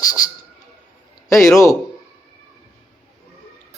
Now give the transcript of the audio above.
A hero.